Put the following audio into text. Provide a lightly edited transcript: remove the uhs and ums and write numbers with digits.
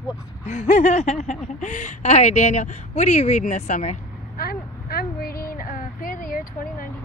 All right, Daniel, what are you reading this summer? I'm reading Fear the Year 2099.